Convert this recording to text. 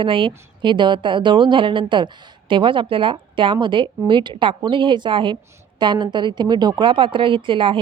नाही. हे दळून झाल्यानंतर तेव्हाच आपल्याला त्यामध्ये मीठ टाकून घ्यायचं आहे. त्यानंतर इथे मी ढोकळा पात्र घेतलेला आहे.